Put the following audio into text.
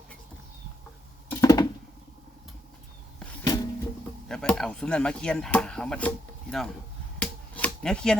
จะไปเอาซุ้มนั้นมาเคียนถาเขามาพี่น้อง แนวเคียน